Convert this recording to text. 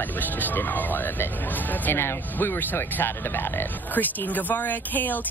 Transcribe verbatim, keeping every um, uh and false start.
Was just in awe of it. You know, we were so excited about it. Christine Guevara, K L T.